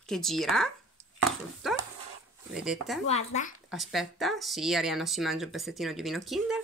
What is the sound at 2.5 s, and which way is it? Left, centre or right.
Speech, centre.